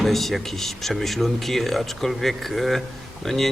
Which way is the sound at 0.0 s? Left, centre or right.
Centre.